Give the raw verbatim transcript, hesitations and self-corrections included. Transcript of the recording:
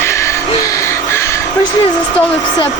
Пішли за стол і все.